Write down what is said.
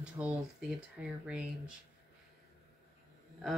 Told the entire range.